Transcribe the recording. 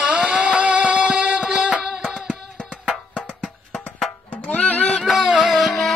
गुलदान।